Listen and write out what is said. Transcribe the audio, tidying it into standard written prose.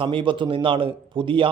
സമീപത്തു നിന്നാണ് പുതിയ